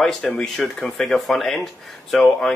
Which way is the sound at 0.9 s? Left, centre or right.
Centre.